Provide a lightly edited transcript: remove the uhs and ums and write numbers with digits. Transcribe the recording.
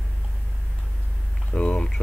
So I'm